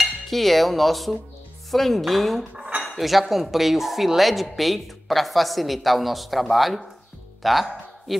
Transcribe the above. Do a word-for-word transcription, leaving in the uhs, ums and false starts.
que é o nosso franguinho. Eu já comprei o filé de peito para facilitar o nosso trabalho, tá? E